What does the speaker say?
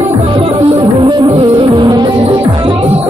(no speech)